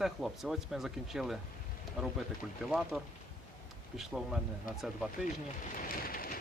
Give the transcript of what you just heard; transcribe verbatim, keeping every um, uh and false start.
Все, хлопці, ось ми закінчили робити культиватор. Пішло в мене на це два тижні.